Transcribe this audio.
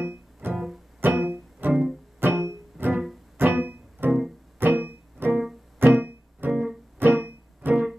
(no speech)